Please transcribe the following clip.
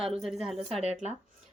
चालू जरी झालं 8:30ला.